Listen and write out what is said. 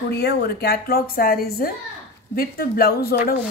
கூடிய ஒரு catalogue sarees with பிளவுஸோட.